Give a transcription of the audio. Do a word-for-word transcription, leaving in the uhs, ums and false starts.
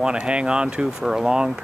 Want to hang on to for a long